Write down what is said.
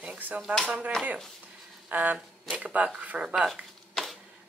So that's what I'm gonna do. Make a buck for a buck.